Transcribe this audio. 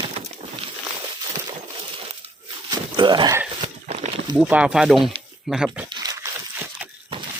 บูปลาฟ้าดงนะครับ